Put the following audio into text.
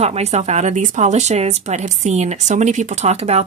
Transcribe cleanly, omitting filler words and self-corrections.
Talk myself out of these polishes, but have seen so many people talk about